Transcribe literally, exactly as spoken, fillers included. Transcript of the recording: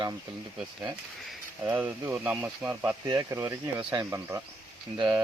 கிராமத்துலேருந்து பேசுகிறேன். அதாவது வந்து ஒரு நம்ம சுமார் பத்து ஏக்கர் வரைக்கும் விவசாயம் பண்ணுறோம். இந்த.